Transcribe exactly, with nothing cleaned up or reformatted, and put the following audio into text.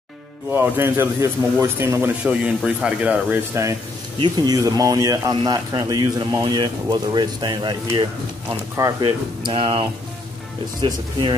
Well, James Elliott here from Award Steam. I'm going to show you in brief how to get out a red stain. You can use ammonia. I'm not currently using ammonia. It was a red stain right here on the carpet. Now it's disappearing.